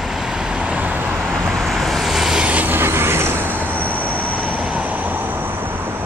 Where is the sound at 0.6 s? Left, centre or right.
Right.